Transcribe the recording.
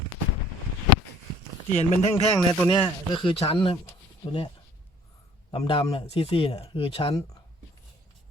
ที่เห็นเป็นแท่งๆเนี่ยตัวเนี้ยก็คือชั้นนะตัวเนี้ย ดำๆเนี่ยซี่ๆเนี่ยคือชั้น